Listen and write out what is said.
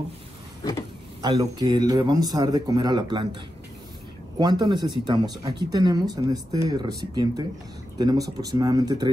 A lo que le vamos a dar de comer a la planta. ¿Cuánto necesitamos? Aquí tenemos en este recipiente, tenemos aproximadamente 3